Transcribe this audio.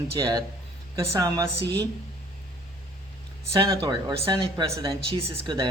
Jet kasama si Senator or Senate President Chiz Escudero.